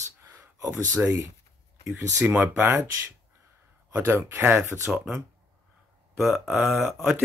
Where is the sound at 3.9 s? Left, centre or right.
Right.